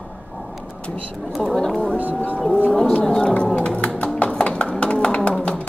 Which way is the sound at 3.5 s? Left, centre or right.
Left.